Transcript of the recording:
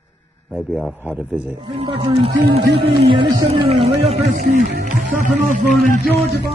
Maybe I've had a visit. Team GB, Alicia Miller, Leo Pesci, Stefan Osborne and George.